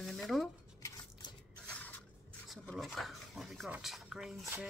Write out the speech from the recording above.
In the middle. Let's have a look what we got. Greens there.